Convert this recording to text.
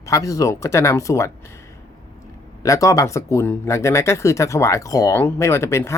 พระภิกษุสงฆ์ก็จะนำสวด แล้วก็บางสกุล หลังจากนั้นก็คือจะถวายของไม่ว่าจะเป็นผ้า